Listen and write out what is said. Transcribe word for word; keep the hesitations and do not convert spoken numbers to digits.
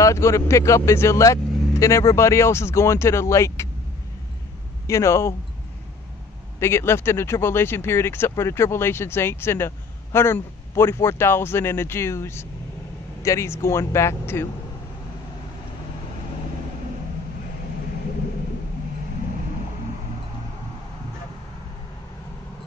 God's going to pick up his elect, and everybody else is going to the lake. You know, they get left in the tribulation period except for the tribulation saints and the hundred forty-four thousand and the Jews that he's going back to.